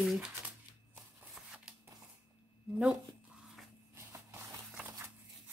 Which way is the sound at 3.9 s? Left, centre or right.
Right.